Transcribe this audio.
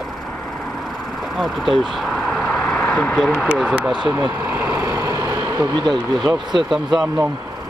No tutaj już w tym kierunku, jak zobaczymy, to widać wieżowce tam za mną.